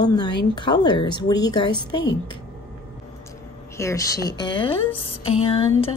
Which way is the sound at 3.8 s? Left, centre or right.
Centre.